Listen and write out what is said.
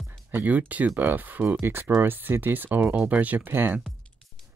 a YouTuber who explores cities all over Japan.